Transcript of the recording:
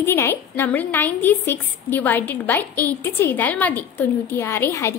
ഇതിനായി നമ്മൾ 96 divided by 8 ചെയ്താൽ മതി. 96.